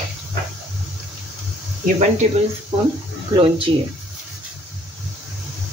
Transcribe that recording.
ये 1 टेबलस्पून कलौंजी है।